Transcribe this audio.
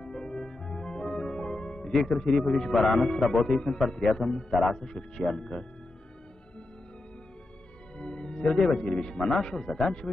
Виктор Филиппович Баранов работает над портретом Тараса Шевченко. Сергей Васильевич Монашев заканчивает.